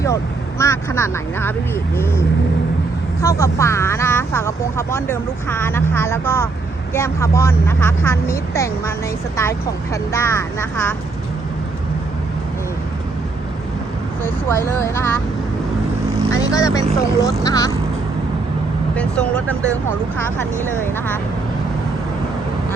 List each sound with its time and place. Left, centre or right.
0.6 s speech: centre
14.3 s speech: centre
16.3 s speech: centre
18.9 s speech: centre
20.8 s speech: centre